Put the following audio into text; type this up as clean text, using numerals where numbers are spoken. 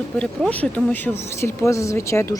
Перепрошую, тому що в Сільпо зазвичай дуже.